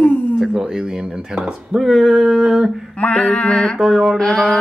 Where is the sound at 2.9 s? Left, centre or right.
Left.